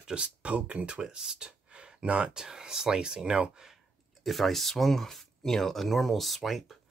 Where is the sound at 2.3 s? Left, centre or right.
Centre.